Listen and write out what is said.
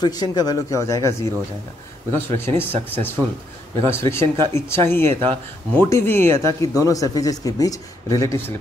Friction का value क्या हो जाएगा, जीरो हो जाएगा, because friction is successful. Because friction का इच्छा ही ये था, मोटिव ही ये था कि दोनों सरफेसेस के बीच रिलेटिव स्लिप।